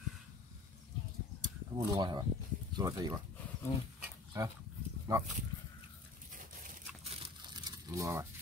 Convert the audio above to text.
คือบ่นัวใช่ปะ ชูรสใส่อีกปะ ฮะ เนาะ นัวปะ